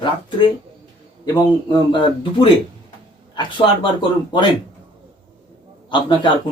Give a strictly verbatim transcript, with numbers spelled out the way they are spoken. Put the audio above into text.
রাত্রে এবং দুপুরে একশো আট বার করেন, আপনাকে আর।